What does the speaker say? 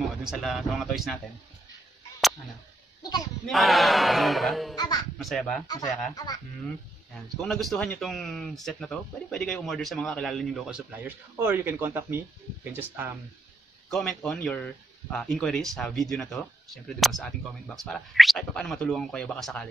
Mo dun sa mga toys natin? Ano? Di ka lang. Hindi ba? Aba. Masaya ba? Masaya ka? Aba. Yan. Kung nagustuhan niyo tong set na to, pwede kayo umorder sa mga kakilala niyo local suppliers or you can contact me. You can just comment on your inquiries sa video na to. Siyempre dun lang sa ating comment box para kahit paano matulungan ko kayo baka sakali.